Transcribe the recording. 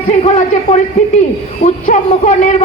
শৃঙ্খলার যে পরিস্থিতি, উৎসব মুখর।